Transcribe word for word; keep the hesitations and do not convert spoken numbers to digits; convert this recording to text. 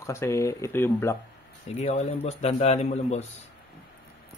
Kasi ito yung black. Sige, okay lang, boss. Dandahanin mo lang, boss.